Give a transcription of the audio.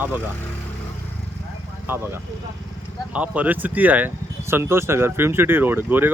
हा बघा, हा बघा, हा परिस्थिती आहे संतोष नगर, film city road, Goregaon.